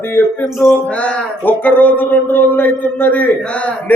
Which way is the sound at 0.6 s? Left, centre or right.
Left.